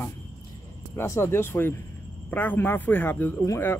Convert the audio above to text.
Graças a Deus foi. Para arrumar foi rápido.